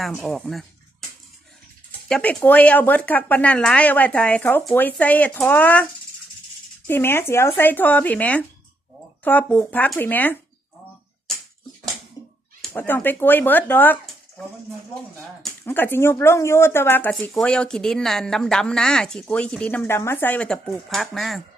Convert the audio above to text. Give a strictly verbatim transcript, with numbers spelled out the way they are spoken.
น้ำออกนะ จะไปโกยเอาเบิดคักปานนั่นหลายเอาไว้ถ่ายเขาโกยใส่ทอพี่แม่สิเอาใส่ทอพี่แม่ทอปลูกผักพี่แม่บ่ต้องไปโกยเบิดดอก พอมันยุบลงนะ มันก็สิยุบลงอยู่แต่ว่าก็สิโกยเอาขี้ดินน่ะดำๆนะสิโกยขี้ดินดำๆมาใส่ไว้แต่ปลูกผักนะ